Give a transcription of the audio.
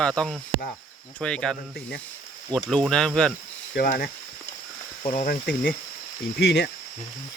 ต้อง ช่วยกัน ตีนเนี่ย อุดรูนะเพื่อน เดี๋ยวว่าเนี่ย คนเอาทางตีนนี่ตีนพี่เนี่ย